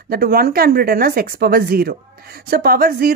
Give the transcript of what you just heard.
That 1 can be written as x power 0. So power 0.